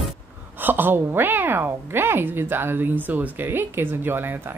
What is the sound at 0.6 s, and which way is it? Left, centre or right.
A woman's voice, right.